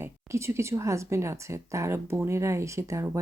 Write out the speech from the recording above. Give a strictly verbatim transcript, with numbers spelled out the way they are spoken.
কিছু কিছু হাজব্যান্ড আছে, তার বোনেরা এসে তার।